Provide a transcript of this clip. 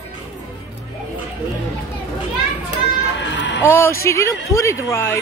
Oh, she didn't put it right.